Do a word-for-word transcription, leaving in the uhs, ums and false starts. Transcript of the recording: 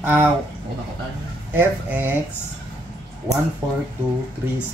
Ah, F X one four two three.